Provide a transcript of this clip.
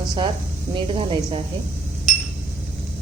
नुसार मीठ घालायचं आहे.